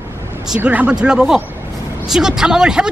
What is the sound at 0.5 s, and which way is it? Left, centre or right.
Speech, right.